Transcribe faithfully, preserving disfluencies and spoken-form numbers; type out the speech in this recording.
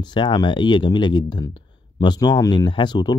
ساعة مائية جميلة جدا مصنوعة من النحاس وطولها.